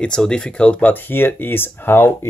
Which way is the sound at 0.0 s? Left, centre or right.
Centre.